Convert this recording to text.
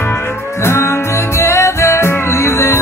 Come together, leave them.